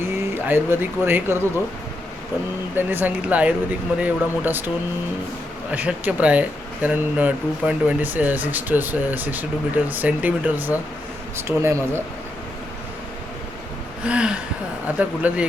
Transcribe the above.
आयुर्वेदिकवर हे करत होतो, पण त्यांनी सांगितलं आयुर्वेदिकमध्ये एवढा मोठा स्टोन अशक्यप्राय आहे, कारण 2.26 62 meter सेंटीमीटरचा स्टोन आहे माझा. आता कुठला तरी.